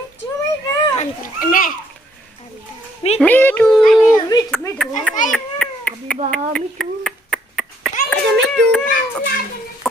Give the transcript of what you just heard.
Mithu. Mithu, Mithu. Mithu. Ada Mithu.